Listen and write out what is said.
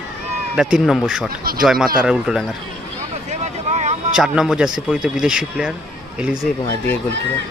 এটা 3 নম্বর শট জয় মা তারার উল্টোডাঙ্গার। 4 নম্বর জার্সি পরিহিত বিদেশি প্লেয়ার এলিজে এবং একদিকে গোলকিপার।